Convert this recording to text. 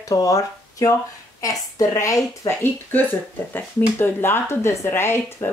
Tartja ezt rejtve itt közöttetek, mint ahogy látod, ez rejtve.